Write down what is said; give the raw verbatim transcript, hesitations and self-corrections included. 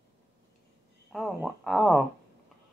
Oh, oh.